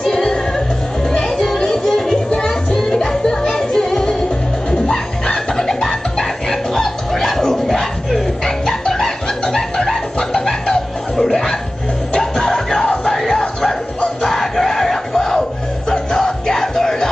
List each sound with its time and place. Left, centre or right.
0.0 s music: centre
4.6 s bird: left
8.5 s a sound: centre
11.2 s music: centre